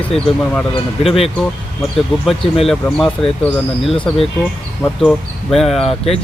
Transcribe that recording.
ಬೆಂಬಲ ಮಾಡೋದನ್ನು ಬಿಡಬೇಕು ಮತ್ತು ಗುಬ್ಬಚ್ಚಿ ಮೇಲೆ ಬ್ರಹ್ಮಾಸ್ತ್ರ ಎತ್ತುವುದನ್ನು ನಿಲ್ಲಿಸಬೇಕು ಮತ್ತು KG.